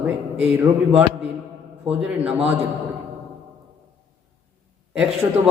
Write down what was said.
এই রবিবার দিন ফজরের নামাজের পরে 100।